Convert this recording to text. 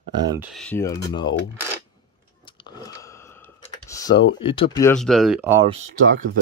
And here no. So it appears they are stuck.